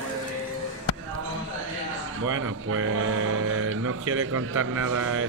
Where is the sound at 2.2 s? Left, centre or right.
Right.